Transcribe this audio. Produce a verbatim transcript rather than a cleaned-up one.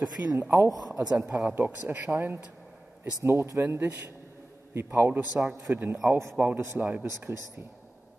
Vielen auch als ein Paradox erscheint, ist notwendig, wie Paulus sagt, für den Aufbau des Leibes Christi.